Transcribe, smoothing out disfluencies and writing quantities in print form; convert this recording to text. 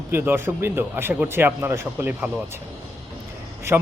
প্রিয় দর্শকবৃন্দ, আশা করছি আপনারা সকলে ভালো আছেন।